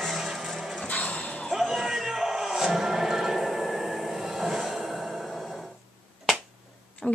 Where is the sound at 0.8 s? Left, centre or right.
Left.